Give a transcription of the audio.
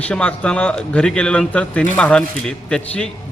पैसे मागताना घरी गेल्यानंतर त्यांनी मारहाण केली. त्याची.